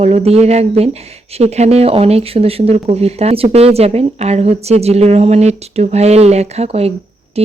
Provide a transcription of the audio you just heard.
Follow দিয়ে রাখবেন, সেখানে অনেক সুন্দর সুন্দর কবিতা কিছু পেয়ে যাবেন। আর হচ্ছে জিল্লুর রহমানের টিটু ভাইয়ের লেখা কয়েকটি